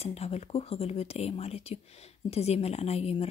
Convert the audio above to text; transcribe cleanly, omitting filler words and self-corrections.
እንዳበልኩ ክግልብጦ እየ ማለት እዩ። እንተዘይመላእናዮ።